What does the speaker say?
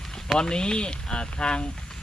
ตอนนี้ทาง